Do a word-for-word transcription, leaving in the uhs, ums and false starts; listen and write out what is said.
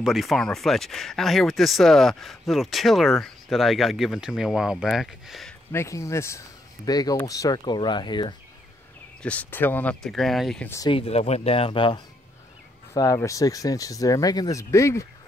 Buddy Farmer Fletch out here with this uh, little tiller that I got given to me a while back, making this big old circle right here, just tilling up the ground. You can see that I went down about five or six inches there, making this big